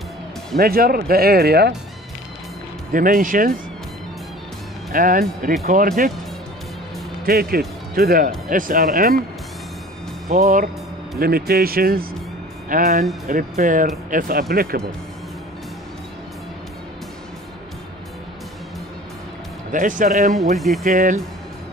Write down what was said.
Measure the area, dimensions, and record it. Take it to the SRM for limitations and repair if applicable. The SRM will detail.